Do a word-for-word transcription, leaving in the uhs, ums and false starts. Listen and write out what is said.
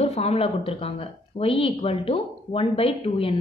ஒரு formula கொடுத்துருக்காங்க y equal to one by two n.